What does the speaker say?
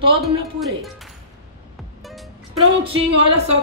Todo o meu purê. Prontinho, olha só.